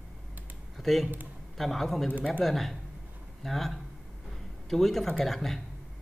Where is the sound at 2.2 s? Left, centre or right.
Left.